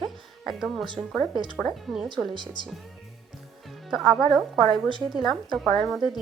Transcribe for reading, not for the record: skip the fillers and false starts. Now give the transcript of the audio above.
একদম মসৃণ করে পেস্ট করে নিয়ে চলে এসেছি। তো আবারও কড়াই বসিয়ে দিলাম। তো কড়াইয়ের মধ্যে দিয়ে